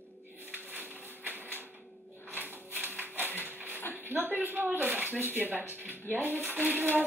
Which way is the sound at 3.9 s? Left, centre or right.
Right.